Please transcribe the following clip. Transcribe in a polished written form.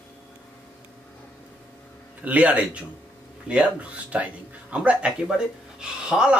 লেয়ারের জন্য, layer styling. আমরা একেবারে হাল।